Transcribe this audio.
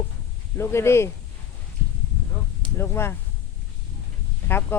ลุกดีๆ ลุกมา ครับก่อน.